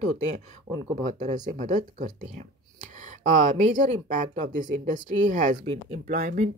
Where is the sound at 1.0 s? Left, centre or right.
Right.